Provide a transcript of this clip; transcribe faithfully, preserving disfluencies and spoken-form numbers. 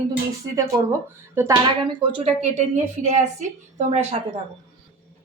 কিন্তু মিক্সিতে করব। তো তার আগে আমি কচুটা কেটে নিয়ে ফিরে আসছি, তোমরা সাথে থাকো।